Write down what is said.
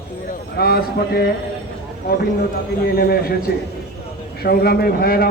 রাজপথে অভিন্ন দাবি নিয়ে নেমে এসেছে। সংগ্রামী ভাইয়েরা।